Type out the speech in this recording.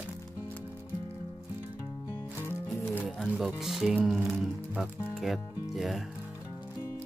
Unboxing paket ya.